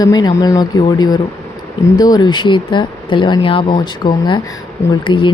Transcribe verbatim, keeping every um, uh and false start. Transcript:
நம்மளை நோக்கி ஓடி வரும். இந்த ஒரு விஷயத்த தெளிவாக ஞாபகம் வச்சுக்கோங்க. உங்களுக்கு.